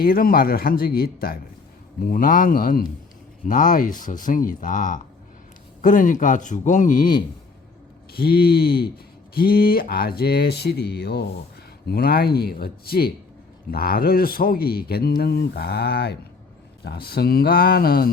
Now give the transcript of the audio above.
이런 말을 한 적이 있다. 문왕은 나의 스승이다. 그러니까 주공이 기아재실이요. 문왕이 어찌 나를 속이겠는가. 자, 성가는.